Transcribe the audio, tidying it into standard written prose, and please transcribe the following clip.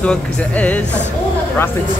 One because it is rapid.